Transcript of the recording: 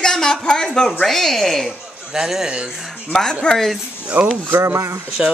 Got my purse, but red. That is. My purse. Oh, girl, my. Show.